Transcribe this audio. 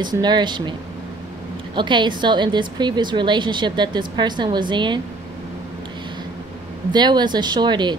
Nourishment. Okay, so in this previous relationship that this person was in, there was a shortage.